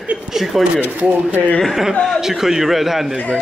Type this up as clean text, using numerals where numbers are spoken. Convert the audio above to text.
She caught you at 4K, bro. She caught you red-handed, bro.